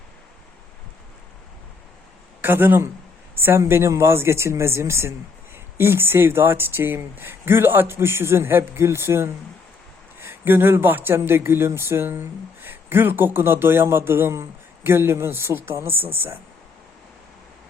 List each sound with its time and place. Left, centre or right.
2.4 s speech: right